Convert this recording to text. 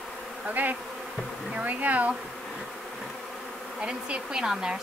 Okay, here we go. I didn't see a queen on there,